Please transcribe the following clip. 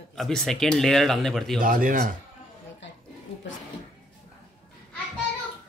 अभी second layer डालने पड़ती है। डालिए ना। ऊपर।